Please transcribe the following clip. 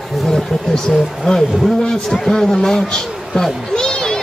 We're going to put this in. All right, who wants to pull the launch button? Me.